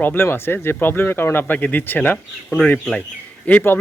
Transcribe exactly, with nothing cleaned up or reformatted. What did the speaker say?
Problem আছে, যে প্রবলেমের কারণে আপনাকে দিচ্ছে না কোনো রিপ্লাই। এই প্রবলেম।